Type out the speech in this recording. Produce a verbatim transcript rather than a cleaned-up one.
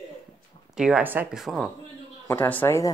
Do you what I said before? What did I say then?